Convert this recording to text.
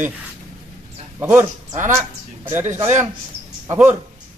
Mabur, anak-anak, adik-adik sekalian, mabur.